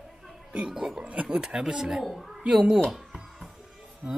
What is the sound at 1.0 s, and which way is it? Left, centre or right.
Speech, right.